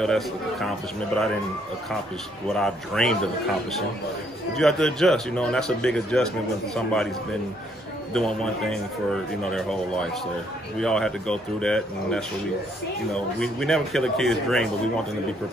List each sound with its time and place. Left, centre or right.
0.0 s speech: centre
2.5 s speech: centre
4.6 s speech: centre
8.1 s speech: centre
13.4 s speech: centre